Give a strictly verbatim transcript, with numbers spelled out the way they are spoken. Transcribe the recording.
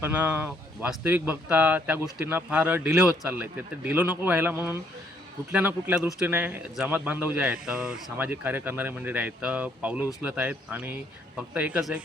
पण अ, वास्तविक बघता त्या गोष्टींना फार डिले होत चाललं आहे. ते डिले नको व्हायला म्हणून कुठल्या ना कुठल्या दृष्टीने जमात बांधव जे आहेत, अ, सामाजिक कार्य करणारे मंडळी आहेत, अ, पावलं उचलत आहेत आणि फक्त एकच एक.